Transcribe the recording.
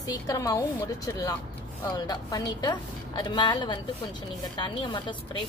சீக்கிரமாகவும் முடிச்சிடலாம். அவ்வளோதான். பண்ணிட்டு அது மேலே வந்துட்டு கொஞ்சம் நீங்கள் தண்ணியை மட்டும் ஸ்ப்ரே.